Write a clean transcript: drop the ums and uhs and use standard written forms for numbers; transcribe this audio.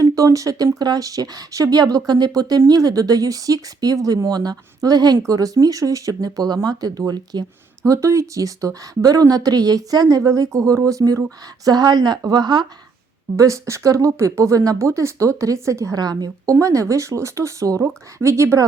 Тонше, тим краще. Щоб яблука не потемніли, додаю сік з пів лимона. Легенько розмішую, щоб не поламати дольки. Готую тісто. Беру на 3 яйця невеликого розміру. Загальна вага без шкарлупи повинна бути 130 грамів. У мене вийшло 140, відібрала.